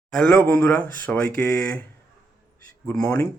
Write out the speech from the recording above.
Hello বন্ধুরা, সবাইকে good morning.